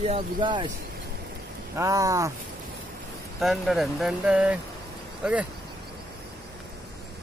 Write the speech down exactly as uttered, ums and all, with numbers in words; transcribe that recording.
Ya guys. Nah. Dan dan dan dan. Oke.